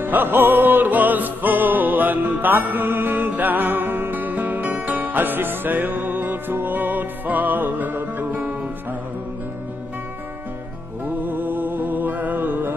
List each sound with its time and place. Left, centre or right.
0.0 s music: right
11.1 s music: right